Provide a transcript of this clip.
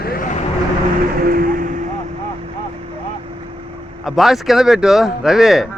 ఆ బాక్స్ కింద పెట్టు రవి.